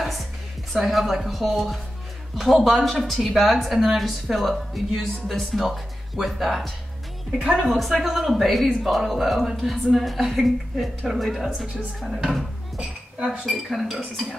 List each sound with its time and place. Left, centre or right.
0.0 s music: centre
0.7 s speech: centre
7.7 s speech: centre
11.4 s a woman's voice: centre
12.0 s speech: centre
12.7 s speech: right
13.5 s speech: centre